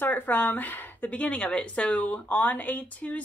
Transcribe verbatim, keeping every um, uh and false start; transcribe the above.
Start from the beginning of it. So on a Tuesday,